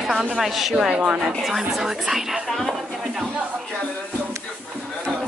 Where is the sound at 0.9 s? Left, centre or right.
Centre.